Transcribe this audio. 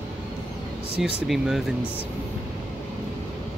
This used to be Mervyn's.